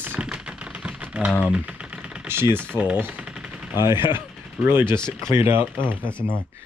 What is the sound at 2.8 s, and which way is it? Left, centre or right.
Speech, centre.